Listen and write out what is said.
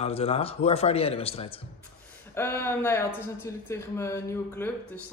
ADO Den Haag. Hoe ervaarde jij de wedstrijd? Nou ja, het is natuurlijk tegen mijn nieuwe club, dus.